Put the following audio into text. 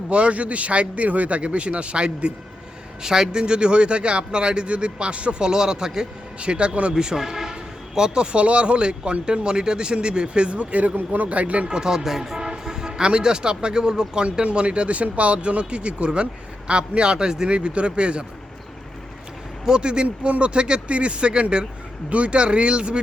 বয়স যদি 60 দিন হয়ে থাকে, বেশি না, 60 দিন, 60 দিন যদি হয়ে থাকে, আপনার আইডি যদি 500 ফলোয়ার থাকে, সেটা কোনো বিষয় না। কত ফলোয়ার হলে কন্টেন্ট মনিটাইজেশন দিবে ফেসবুক, এরকম কোনো গাইডলাইন কোথাও দেয় নাই। আমি জাস্ট আপনাকে বলবো কন্টেন্ট মনিটাইজেশন পাওয়ার জন্য কি কি করবেন, আপনি 28 দিনের ভিতরে পেয়ে যাবেন। প্রতিদিন 15 থেকে 30 সেকেন্ডের দুইটা রিলস।